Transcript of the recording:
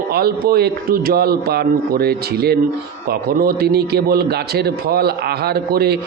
অল্প একটু জল পান করেছিলেন। কখনো তিনি কেবল গাছের ফল আহার করে।